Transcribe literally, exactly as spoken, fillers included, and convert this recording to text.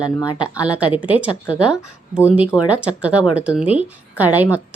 అనమాట. అలా కదిపితే చక్కగా బూందీ కూడా చక్కగా పడుతుంది. కడాయి మొత్తం.